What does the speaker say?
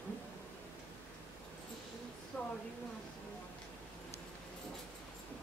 Sorry मासी।